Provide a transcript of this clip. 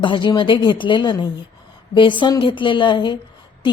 भाजीमध्ये घेतलेलं नाही आहे. बेसन घेतलेलं आहे.